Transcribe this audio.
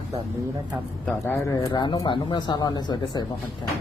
แบบนี้นะครับติดต่อได้เลยร้านน้องหมาน้องแมวซาลอนในสวนเกษตรมอขอนแก่น.